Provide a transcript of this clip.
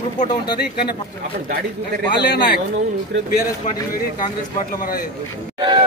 Photo ఉంటుంది ఇక్కడ. బాల్య నాయక్ బీఆర్ఎస్ పార్టీ వీడి కాంగ్రెస్ పార్టీలో మరి.